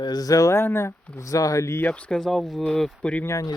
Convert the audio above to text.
Зелене, взагалі, я б сказав, в порівнянні.